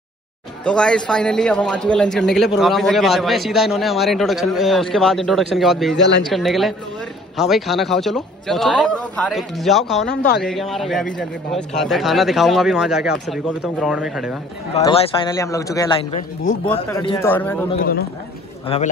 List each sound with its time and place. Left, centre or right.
0.7 s a man's voice: centre
5.9 s speech: left
6.2 s a man's voice: centre
14.7 s a man's voice: centre
18.7 s a man's voice: centre